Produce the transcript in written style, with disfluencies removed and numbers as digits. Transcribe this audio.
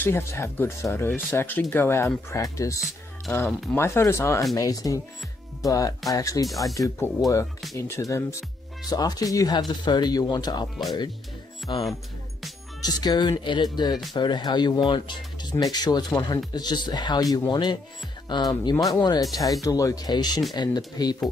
Actually have to have good photos, so actually go out and practice. My photos aren't amazing, but I do put work into them. So after you have the photo you want to upload, just go and edit the photo how you want. Just make sure it's 100, it's just how you want it. You might want to tag the location and the people.